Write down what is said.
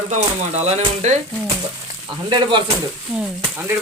పెడతాం అనమాట. అలానే ఉంటే 100% 100.